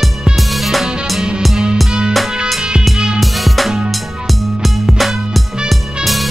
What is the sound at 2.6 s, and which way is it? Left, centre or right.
Music, right.